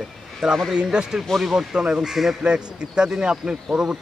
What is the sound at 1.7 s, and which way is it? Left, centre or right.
Speech, right.